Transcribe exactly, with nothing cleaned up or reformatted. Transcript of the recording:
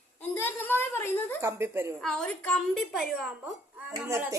എന്തുവായിരുന്നു അമ്മാമ്മ പറയുന്നത്? കമ്പിപ്പരുവം. ആ, ഒരു കമ്പി പരുവാകുമ്പോൾ നമ്മളത്.